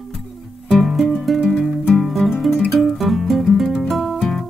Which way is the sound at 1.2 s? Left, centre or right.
Centre.